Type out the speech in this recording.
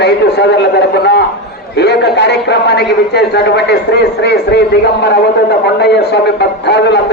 రైతు సోదరుల తరపున ఈ యొక్క కార్యక్రమానికి విచ్చేసినటువంటి శ్రీ శ్రీ శ్రీ దిగంబర అవధూత కొండయ్య స్వామి భక్తాదులందరూ.